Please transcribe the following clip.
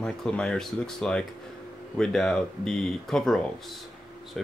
Michael Myers looks like without the coveralls. So